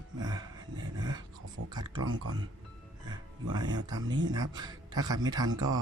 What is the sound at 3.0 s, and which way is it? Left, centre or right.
Speech, centre.